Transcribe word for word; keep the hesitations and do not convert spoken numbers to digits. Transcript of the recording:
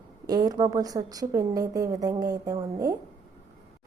Air bubbles వచ్చి పిండి అయితే ఈ విధంగా అయితే ఉంది.